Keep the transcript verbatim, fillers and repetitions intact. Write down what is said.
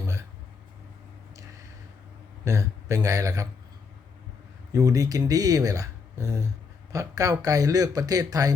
มา นะเป็นไงล่ะครับ อยู่ดีกินดีไหมล่ะเออพรรคก้าวไกลเลือกประเทศไทย